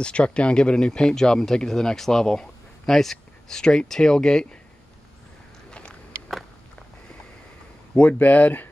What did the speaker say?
This truck down, give it a new paint job, and take it to the next level. Nice straight tailgate, wood bed.